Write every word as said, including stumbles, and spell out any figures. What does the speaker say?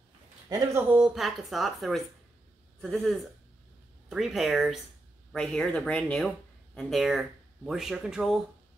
Then there was a whole pack of socks. There was, so this is three pairs right here. They're brand new, and they're moisture control.